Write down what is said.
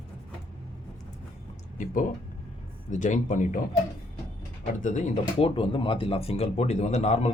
இப்போது இது ஜாயின் பண்ணிட்டோம். அடுத்தது இந்த போர்ட் வந்து மாற்றிடலாம். Single board. இது வந்து நார்மல்.